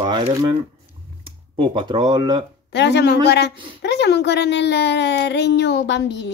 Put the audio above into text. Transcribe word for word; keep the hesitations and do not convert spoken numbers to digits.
Spider-Man, Paw Patrol. Però siamo ancora, però siamo ancora nel regno bambini.